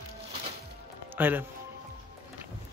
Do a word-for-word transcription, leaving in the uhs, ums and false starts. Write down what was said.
Ajde.